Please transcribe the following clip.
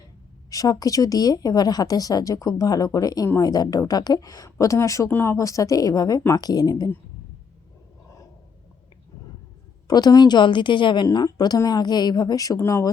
সব কিছু দিয়ে এবারে হাতের সাহায্যে খুব ভালো করে এই ময়দার ডোটাকে প্রথমে শুকনো অবস্থাতে এভাবে মাখিয়ে নেবেন। প্রথমেই জল দিতে যাবেন না, প্রথমে আগে এইভাবে শুকনো অবস্থা।